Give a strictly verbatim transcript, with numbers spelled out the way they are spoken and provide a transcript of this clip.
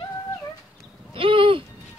Mm.